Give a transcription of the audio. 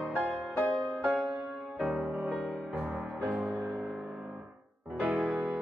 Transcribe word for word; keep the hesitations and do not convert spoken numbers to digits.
(no speech)